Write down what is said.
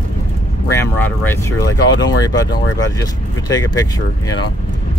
Ramrod it right through, like, oh, don't worry about it, don't worry about it, just take a picture, you know.